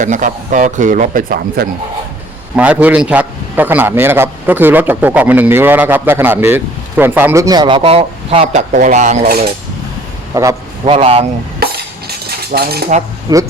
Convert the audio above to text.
นะครับ ก็คือลดไป3เซน ไม้พื้นลิ้นชักก็ขนาดนี้นะครับ ก็คือลดจากตัวกล่องมา1นิ้วแล้วนะครับ ได้ขนาดนี้ ส่วนความลึกเนี่ยเราก็ทาบจากตัวรางเราเลย นะครับ ว่าราง ลิ้นชักลึก